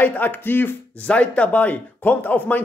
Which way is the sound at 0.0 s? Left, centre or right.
Left.